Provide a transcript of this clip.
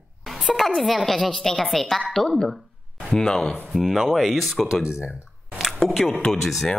Você está dizendo que a gente tem que aceitar tudo? Não, não é isso que eu estou dizendo. O que eu estou dizendo